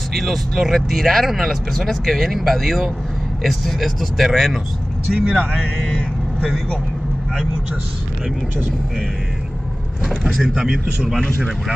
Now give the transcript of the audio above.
Y los retiraron a las personas que habían invadido estos terrenos. Sí, mira, te digo, hay muchos asentamientos urbanos irregulares.